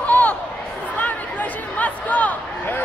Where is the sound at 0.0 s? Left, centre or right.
Left.